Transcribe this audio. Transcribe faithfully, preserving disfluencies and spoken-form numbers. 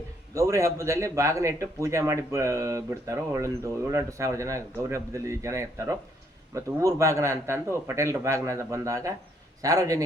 ಗೌರಿ ಹಬ್ಬದಲ್ಲಿ ಬಾಗಿನ ಇಟ್ಟು ಪೂಜೆ ಮಾಡಿ ಬಿಡ್ತಾರೆ. ಒಂದು ಏಳೆಂಟು ಸಾವಿರ ಜನ ಗೌರಿ ಹಬ್ಬದಲ್ಲಿ ಜನ ಇರ್ತಾರೆ. ಮತ್ತು ಊರು ಬಾಗಿನ ಅಂತಂದು ಪಟೇಲರ ಬಾಗಿನ ಬಂದಾಗ ಸಾರ್ವಜನಿಕ.